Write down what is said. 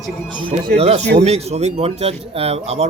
দাদা, শ্রমিক ভট্টাচার্য আবার।